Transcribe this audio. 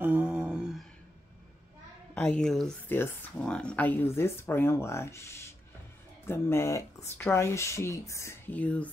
I use this one. I use this spray and wash. The Max Dryer Sheets. Use